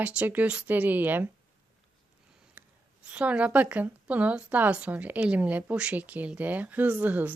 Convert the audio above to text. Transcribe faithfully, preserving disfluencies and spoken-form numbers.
Yavaşça göstereyim. Sonra bakın bunu daha sonra elimle bu şekilde hızlı hızlı.